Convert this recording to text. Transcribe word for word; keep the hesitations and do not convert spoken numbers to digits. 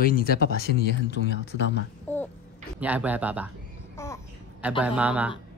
所以你在爸爸心里也很重要，知道吗？嗯。你爱不爱爸爸？爱。爱不爱妈妈？